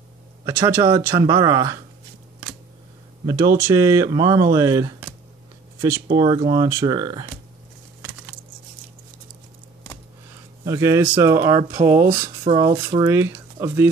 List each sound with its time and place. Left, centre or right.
0.5 s speech: centre
3.3 s speech: centre
10.6 s speech: centre
11.7 s speech: right
12.4 s speech: centre